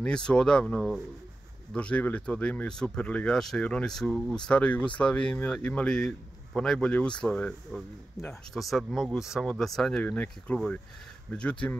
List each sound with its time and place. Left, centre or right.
0.0 s speech: centre
3.3 s speech: centre
4.5 s speech: centre
7.7 s speech: centre
10.0 s speech: centre